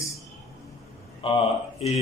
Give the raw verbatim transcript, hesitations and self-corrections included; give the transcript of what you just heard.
Uh,